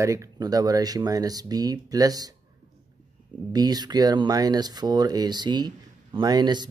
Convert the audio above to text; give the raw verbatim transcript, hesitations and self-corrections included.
Direct نو دا به راشي minus b plus b square minus four a c minus.